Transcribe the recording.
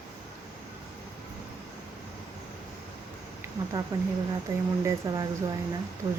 आता आपण हे बघा, आता हे मुंड्याचा भाग जो आहे ना तो.